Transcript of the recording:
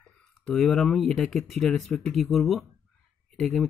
তো এবার আমি এটাকে থিটা রেসপেক্টে কী করব? এটাকে আমি